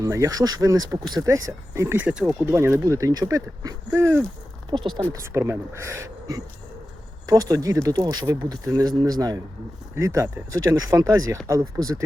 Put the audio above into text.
Якщо ж ви не спокуситеся і після цього кодування не будете нічого пити, ви просто станете суперменом. Просто дійде до того, що ви будете, не знаю, літати. Звичайно ж, в фантазіях, але в позитиві.